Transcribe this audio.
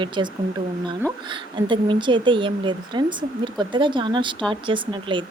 చేసుకుంటూ ఉన్నాను. అంతకు మించి అయితే ఏం లేదు ఫ్రెండ్స్. మీరు కొత్తగా ఛానల్ స్టార్ట్ చేసినట్లయితే.